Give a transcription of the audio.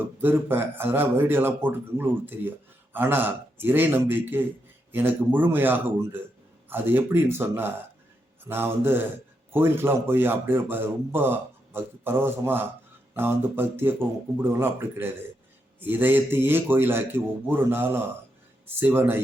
வெறுப்பேன். அதெல்லாம் வீடியோலாம் போட்டிருக்கவங்களுக்கு உங்களுக்கு தெரியும். ஆனால் இறை நம்பிக்கை எனக்கு முழுமையாக உண்டு. அது எப்படின்னு சொன்னால், நான் வந்து கோயிலுக்கெலாம் போய் அப்படியே ரொம்ப பக்தி பரவசமாக நான் வந்து பக்தியை கும்பிடுவேன்லாம் அப்படி கிடையாது. இதயத்தையே கோயிலாக்கி ஒவ்வொரு நாளும் சிவனை.